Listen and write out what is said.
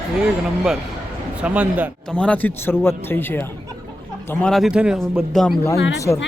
એક નંબર સમંદર. તમારાથી જ શરૂઆત થઈ છે આ. તમારાથી થઈને અમે બધા આમ લાઈન સર.